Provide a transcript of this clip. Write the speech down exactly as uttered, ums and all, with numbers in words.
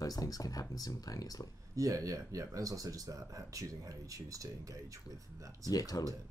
Those things can happen simultaneously. Yeah, yeah, yeah. And it's also just about how, choosing how you choose to engage with that sort of Yeah, totally. content.